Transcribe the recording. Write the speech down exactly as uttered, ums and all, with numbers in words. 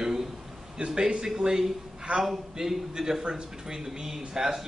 Is basically how big the difference between the means has to